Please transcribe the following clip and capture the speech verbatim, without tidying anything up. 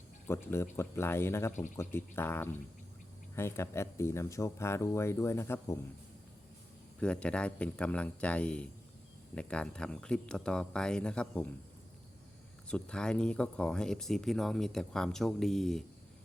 กด love กดไลค์นะครับผมกดติดตาม ให้กับแอดตีนำโชคพารวยด้วยนะครับผม เพื่อจะได้เป็นกำลังใจในการทำคลิปต่อๆไปนะครับผม สุดท้ายนี้ก็ขอให้ FC พี่น้องมีแต่ความโชคดี